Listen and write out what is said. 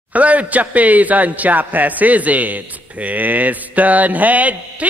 Hello, chappies and chappesses, it's Pistonhead.